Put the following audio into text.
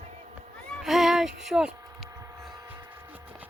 Shot.